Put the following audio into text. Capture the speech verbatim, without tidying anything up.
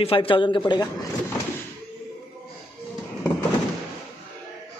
Five thousand का पड़ेगा।